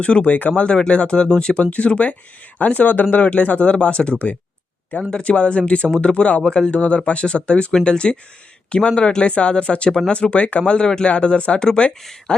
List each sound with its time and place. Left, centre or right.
0.0 s speech: left
10.7 s speech: left
11.6 s speech: centre